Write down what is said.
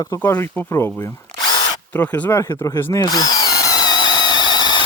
Як то кажуть, попробуємо. Трохи зверху, трохи знизу.